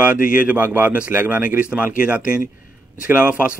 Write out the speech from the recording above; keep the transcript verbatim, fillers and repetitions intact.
बाद ये जो बाद में स्लैग बनाने के लिए इस्तेमाल किए जाते हैं। इसके अलावा फास्फो।